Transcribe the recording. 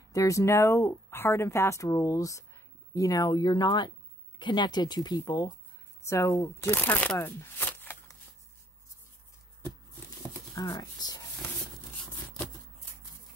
There's no hard and fast rules. You know, you're not connected to people. So just have fun. All right.